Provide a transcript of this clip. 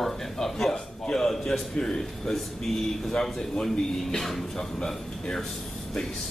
Across the bar? Yeah, just period. Because I was at one meeting and we were talking about airspace.